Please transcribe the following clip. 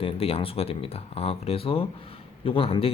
되는데 양수가 됩니다. 아, 그래서 요건 안 되겠.